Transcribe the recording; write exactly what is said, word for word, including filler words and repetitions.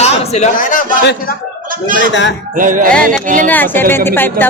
Sila? Eh, Ayan, nabili na. seventy-five thousand.